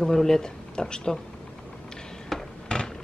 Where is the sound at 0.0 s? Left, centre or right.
Centre.